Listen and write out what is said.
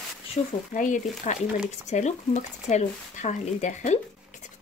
شوفوا ها هي دي القائمة اللي كتبتها له، كما كتبتها له طحاه لداخل. كتبت.